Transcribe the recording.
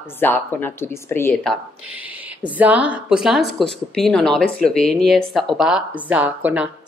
Zakona tudi sprejeta. Za poslansko skupino Nove Slovenije sta oba zakona.